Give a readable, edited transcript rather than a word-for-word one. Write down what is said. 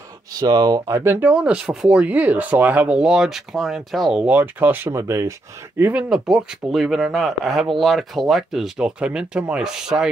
So I've been doing this for 4 years, so I have a large clientele, a large customer base. Even the books, believe it or not, I have a lot of collectors. They'll come into my site.